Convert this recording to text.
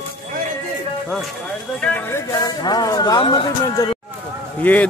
हाँ, राम मंदिर में जरूर। ये।